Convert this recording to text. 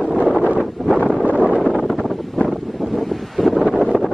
(no speech)